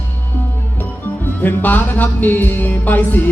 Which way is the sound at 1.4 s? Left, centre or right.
Left.